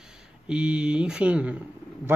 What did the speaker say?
E, enfim, vai.